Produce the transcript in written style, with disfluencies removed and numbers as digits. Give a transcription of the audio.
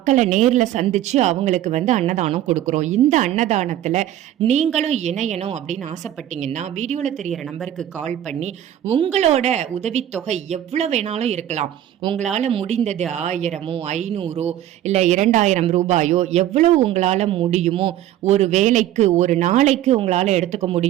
மக்களை நேரில் சந்தித்து அவங்களுக்கு வந்து அன்னதானம் கொடுக்குறோம். இந்த அன்னதானத்தில் நீங்களும் இணையணும் அப்படின்னு ஆசைப்பட்டீங்கன்னா வீடியோவில் தெரியிற நம்பருக்கு கால் பண்ணி உங்களோட உதவித்தொகை எவ்வளோ வேணாலும் இருக்கலாம். உங்களால் முடிந்தது 1000மோ 500ஓ இல்லை 2000 ரூபாயோ எவ்வளோ உங்களால் முடியுமோ, ஒரு வேளைக்கு ஒரு நாளைக்கு உங்களால் எடுத்துக்க முடியும்.